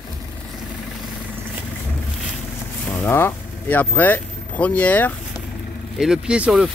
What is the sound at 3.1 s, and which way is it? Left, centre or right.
Speech, left.